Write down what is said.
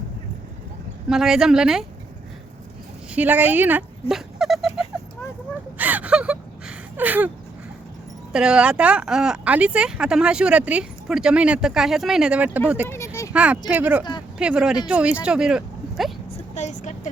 मला काही जमलं नाही, हिला काही येईना. तर आता आलीच आहे आता महाशिवरात्री पुढच्या महिन्यात, का ह्याच महिन्यात वाटतं बहुतेक. हां, फेब्रुवारी 24 24 काय. 27.